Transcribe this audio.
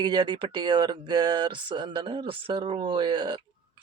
പട്ടികജാതി പട്ടികവർഗ എന്താണ് റിസർവോയർ.